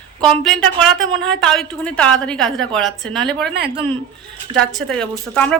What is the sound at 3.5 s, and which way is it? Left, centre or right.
Speech, right.